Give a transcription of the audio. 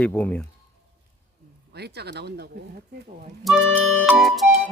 보면. Y자가 나온다고. 자체가.